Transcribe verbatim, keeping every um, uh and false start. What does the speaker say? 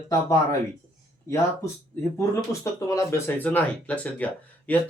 इयत्ता बारावी या पुस्त हे पूर्ण पुस्तक तुम्हाला अभ्यासायचं नाही, लक्षात घ्या. इयत्ता.